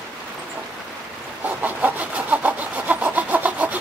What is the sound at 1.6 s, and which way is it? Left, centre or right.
Chicken, centre.